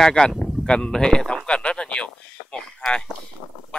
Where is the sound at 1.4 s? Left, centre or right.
Left.